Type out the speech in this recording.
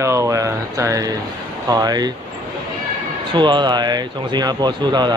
我在台出到来，从新加坡出到来。